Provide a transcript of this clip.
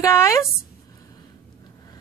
Guys.